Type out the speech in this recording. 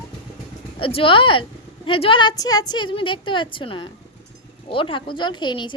জল, হ্যাঁ জল আছে আছে, তুমি দেখতে পাচ্ছ না। ও ঠাকুর জল খেয়ে নিয়েছে।